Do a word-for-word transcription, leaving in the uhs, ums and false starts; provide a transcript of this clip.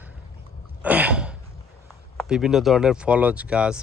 বিভিন্ন ধরনের ফলজ গাছ।